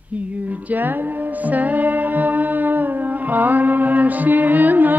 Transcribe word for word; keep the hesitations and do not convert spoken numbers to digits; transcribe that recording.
Yücelse arşına.